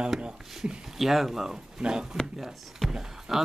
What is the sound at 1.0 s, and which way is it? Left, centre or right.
Speech, centre.